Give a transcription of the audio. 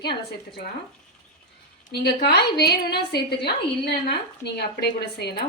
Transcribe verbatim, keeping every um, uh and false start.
அதை சேர்த்துக்கலாம். நீங்கள் காய் வேணும்னா சேர்த்துக்கலாம், இல்லைன்னா நீங்கள் அப்படியே கூட செய்யலாம்.